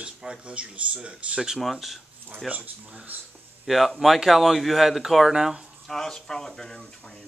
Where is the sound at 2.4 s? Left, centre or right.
Right.